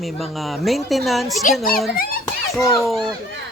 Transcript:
May mga maintenance, ganon. So,